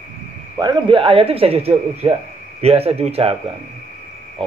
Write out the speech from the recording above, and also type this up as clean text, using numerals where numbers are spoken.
Padahal kan ayatnya bisa biasa diucapkan.